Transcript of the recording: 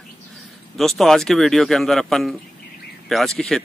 दोस्तों, आज के वीडियो के अंदर अपन प्याज की खेती।